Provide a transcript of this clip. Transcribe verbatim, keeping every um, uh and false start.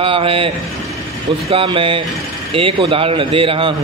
है, उसका मैं एक उदाहरण दे रहा हूँ।